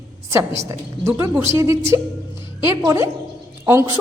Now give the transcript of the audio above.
26 তারিখ দুটোই বসিয়ে দিচ্ছি। এরপরে অংশ।